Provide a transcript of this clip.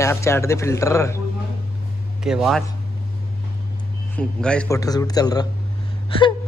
Snapchat दे filter के बाद guys photo shoot चल रहा।